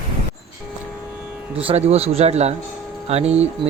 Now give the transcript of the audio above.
दुसरा दिवस उजाडला आणि.